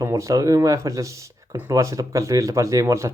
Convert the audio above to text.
Może chociaż kontynuacja to pokazuje, że bardziej można.